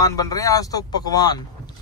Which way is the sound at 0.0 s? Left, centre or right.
Centre.